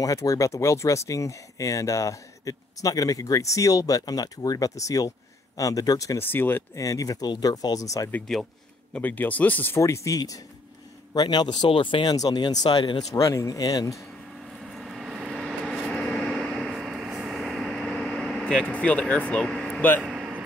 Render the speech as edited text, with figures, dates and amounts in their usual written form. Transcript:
Won't have to worry about the welds rusting, and it's not going to make a great seal, but I'm not too worried about the seal. The dirt's going to seal it, and even if a little dirt falls inside, big deal. No big deal. So this is 40 feet. Right now the solar fan's on the inside and it's running, and okay, I can feel the airflow, but